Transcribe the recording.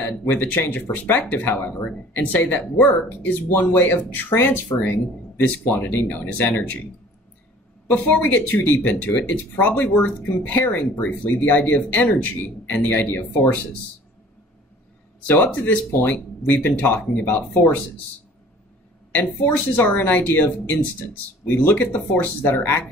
With a change of perspective, however, and say that work is one way of transferring this quantity known as energy. Before we get too deep into it, it's probably worth comparing briefly the idea of energy and the idea of forces. So up to this point, we've been talking about forces. And forces are an idea of instants. We look at the forces that are acting